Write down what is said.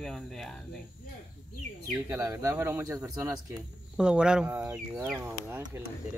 De donde anden. Sí, que la verdad fueron muchas personas que colaboraron, ayudaron a don Ángel anteriormente.